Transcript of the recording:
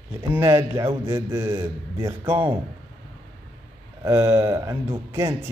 لأن هاد العود هاد بيركون عنده quinté.